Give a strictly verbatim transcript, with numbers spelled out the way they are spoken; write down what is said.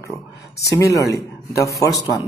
Similarly, the first one.